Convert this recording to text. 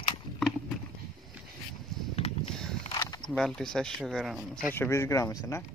বালতি 400 গ্রাম, 420 গ্রাম আছে না?